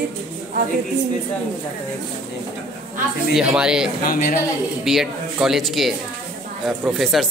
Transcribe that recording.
ये हमारे BEd college के प्रोफेसर।